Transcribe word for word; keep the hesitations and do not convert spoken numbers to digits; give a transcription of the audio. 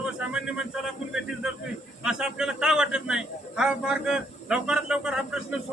सर्वसामान्य माणसाला आपण वेठीस धरतोय असं आपल्याला का वाटत नाही? हा मार्ग लवकरात लवकर हा प्रश्न.